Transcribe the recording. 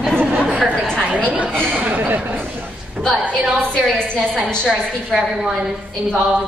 Perfect timing. But in all seriousness, I'm sure I speak for everyone involved.